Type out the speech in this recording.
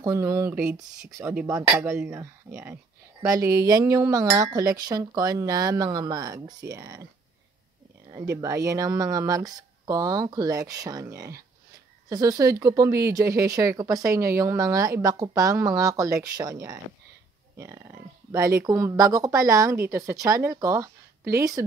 Ko nung grade 6. O, diba? Ang tagal na. Yan. Bali, yan yung mga collection ko na mga mugs. Yan. Yan, diba? Yan ang mga mugs kong collection. Yan. Sa susunod ko pong video, i-share ko pa sa inyo yung mga iba ko pang mga collection. Yan. Yan. Bali, kung bago ko pa lang dito sa channel ko, please.